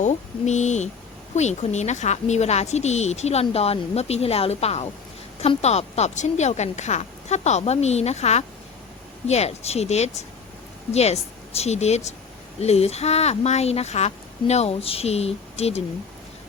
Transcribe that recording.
มีผู้หญิงคนนี้นะคะ มีเวลาที่ดีที่ลอนดอนเมื่อปีที่แล้วหรือเปล่าคำตอบตอบเช่นเดียวกันค่ะ ถ้าตอบว่ามีนะคะ Yes, she did. Yes, she did. หรือถ้าไม่นะคะ No, she didn't.